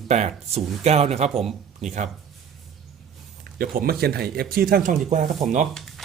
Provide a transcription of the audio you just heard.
0809 นะครับผมนี่ครับ เดี๋ยวผมมาเขียนให้ FC ทางช่องดีกว่าครับผมเนาะ